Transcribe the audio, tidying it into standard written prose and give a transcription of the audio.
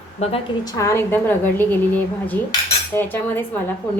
बघा किती छान एकदम रगडली गेलेली आहे भाजी. तर याच्यामध्येच मला फोडणी.